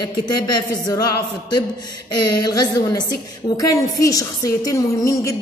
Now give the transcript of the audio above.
الكتابة، في الزراعة، في الطب، الغزل والنسيج. وكان في شخصيتين مهمين جدا.